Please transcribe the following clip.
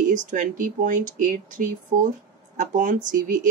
Is 20.834 upon CVA.